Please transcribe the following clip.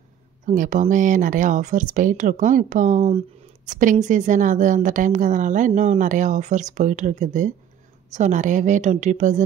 அங்கே எப்போவுமே நிறையா ஆஃபர்ஸ் போயிட்டுருக்கோம். இப்போ ஸ்ப்ரிங் சீசன் அது அந்த டைமுக்கு அதனால் இன்னும் நிறையா ஆஃபர்ஸ் போயிட்டுருக்குது. ஸோ நிறையவே 20%